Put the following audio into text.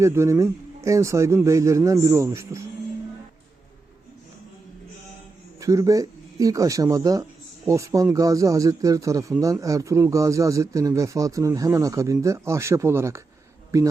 Dönemin en saygın beylerinden biri olmuştur. Türbe ilk aşamada Osman Gazi Hazretleri tarafından Ertuğrul Gazi Hazretleri'nin vefatının hemen akabinde ahşap olarak bina.